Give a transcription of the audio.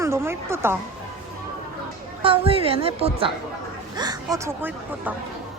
너무 이쁘다. 换会员 해보자. 아, 저거 이쁘다.